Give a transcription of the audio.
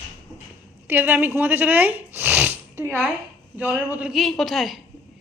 ঠিক আছে, আমি ঘুমাতে চলে যাই, তুই আয়। জলের বোতল কি কোথায়?